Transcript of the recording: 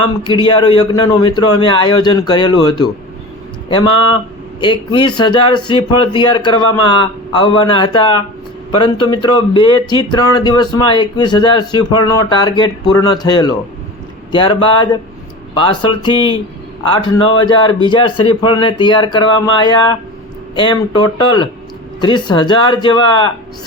કીડિયારો યજ્ઞનું મિત્રો અમે આયોજન કરેલું હતું. એમાં 21,000 શ્રીફળ તૈયાર કરવામાં આવવાના હતા, પરંતુ મિત્રો 2થી 3 દિવસમાં 21,000 શ્રીફળનો ટાર્ગેટ પૂર્ણ થયેલો. ત્યારબાદ પાછળથી 8-9 હજાર બીજા શ્રીફળને તૈયાર કરવામાં આવ્યા. એમ ટોટલ 30,000 જેવા.